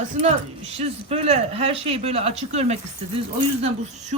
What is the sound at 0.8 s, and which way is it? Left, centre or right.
Speech, centre.